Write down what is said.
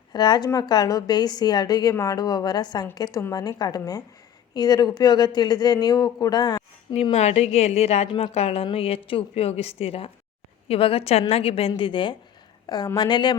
ರಾಜ್ಮಾ ಕಾಳು ಬೇಯಿಸಿ ಅಡುಗೆ ಮಾಡುವವರ ಸಂಖ್ಯೆ ತುಂಬಾ ಕಡಿಮೆ. ಇದರ ಉಪಯೋಗ ತಿಳಿದರೆ ನೀವು ಕೂಡ ನಿಮ್ಮ ಅಡುಗೆಯಲ್ಲಿ ರಾಜ್ಮಾ ಕಾಳನ್ನು ಹೆಚ್ಚು ಉಪಯೋಗಿಸ್ತೀರ. ಇವಾಗ ಚೆನ್ನಾಗಿ ಬೆಂದಿದೆ. ಮನೇಲೇ.